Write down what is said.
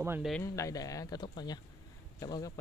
Của mình đến đây để kết thúc rồi nha. Cảm ơn các bạn.